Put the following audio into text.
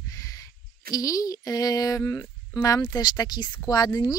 I mam też taki składnik.